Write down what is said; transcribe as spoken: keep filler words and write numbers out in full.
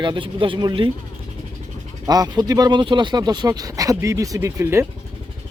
দর্শক দর্শক মন্ডলী, প্রতিবার মতো চলে আসলাম দর্শক বিবিসি বিগ ফিল্ডে।